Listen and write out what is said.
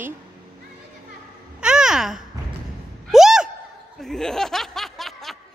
Ah!